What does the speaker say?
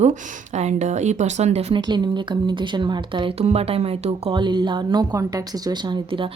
And ಈ person definitely ನಿಮಗೆ communication ಮಾಡ್ತಾರೆ. ತುಂಬ ಟೈಮ್ ಆಯಿತು, ಕಾಲ್ ಇಲ್ಲ, no contact situation ಇದ್ದೀರಾ.